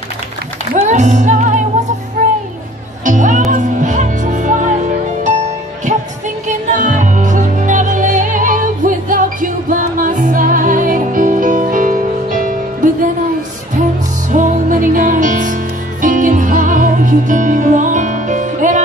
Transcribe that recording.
First I was afraid, I was petrified, kept thinking I could never live without you by my side. But then I spent so many nights thinking how you did me wrong, and